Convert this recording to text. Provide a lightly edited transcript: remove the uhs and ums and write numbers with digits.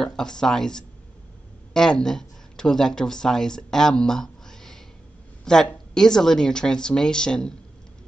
Of size n to a vector of size m. That is a linear transformation.